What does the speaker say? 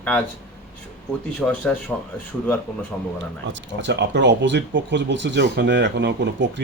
কাজ অতি সহসা শুরু হওয়ার কোনো সম্ভাবনা নাই। আচ্ছা, আপনার অপোজিট পক্ষ বলছে যে ওখানে এখনো কোনো প্রক্রিয়া।